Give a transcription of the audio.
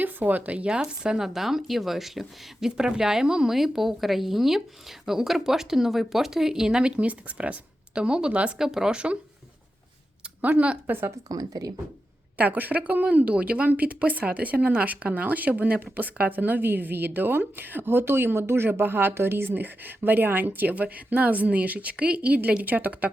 Фото я все надам і вишлю. Відправляємо ми по Україні Укрпоштою, Новою поштою і навіть Міст Експрес. Тому, будь ласка, прошу, можна писати в коментарі. Також рекомендую вам підписатися на наш канал, щоб не пропускати нові відео. Готуємо дуже багато різних варіантів на знижечки і для дівчаток.